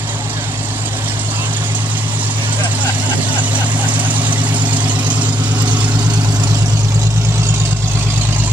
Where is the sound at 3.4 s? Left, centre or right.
Centre.